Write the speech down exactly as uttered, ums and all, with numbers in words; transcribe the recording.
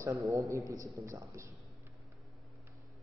U ovom implicitnom zapisu.